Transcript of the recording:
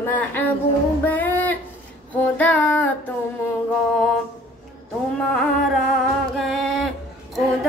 महबूबे खुदा तुम हो, तुम्हारा है खुदा।